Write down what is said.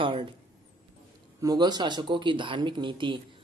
Third, Mughal शासकों की धार्मिक नीति।